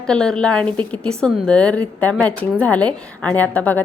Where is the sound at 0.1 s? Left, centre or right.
Centre.